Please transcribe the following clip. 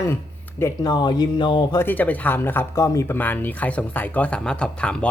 เด็ดหนอยิมโนเพื่อที่จะไปทำนะครับ ก็มีประมาณนี้ใครสงสัยก็สามารถสอบถามบ